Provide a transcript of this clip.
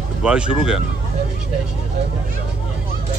बारिश शुरू गया ना।